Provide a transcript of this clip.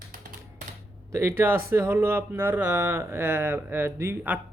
তো এটা আছে হলো আপনার 2 8।